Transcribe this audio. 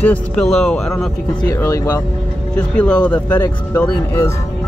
Just below, I don't know if you can see it really well, just below the FedEx building is